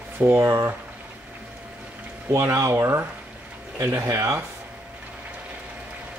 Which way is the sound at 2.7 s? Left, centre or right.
Right.